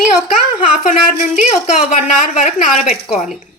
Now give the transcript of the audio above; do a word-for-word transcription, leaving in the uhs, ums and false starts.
ఒక half an hour నుండి ఒక వన్ అవర్ వరకు నానబెట్టుకోవాలి.